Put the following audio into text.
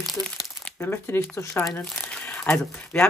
Wer möchte nicht so scheinen? Also, wir haben